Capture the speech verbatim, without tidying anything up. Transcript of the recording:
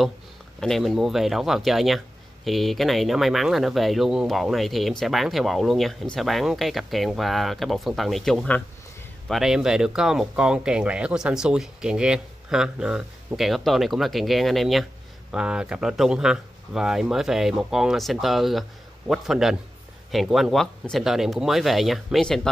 Anh em mình mua về đấu vào chơi nha. Thì cái này nó may mắn là nó về luôn bộ này thì em sẽ bán theo bộ luôn nha. Em sẽ bán cái cặp kèn và cái bộ phân tầng này chung ha. Và đây em về được có một con kèn lẻ của Sansui, kèn gan ha. Đó. Kèn Opto này cũng là kèn gan anh em nha. Và cặp loa trung ha. Và em mới về một con center Watford, hàng của Anh Quốc. Center này em cũng mới về nha. Mấy center.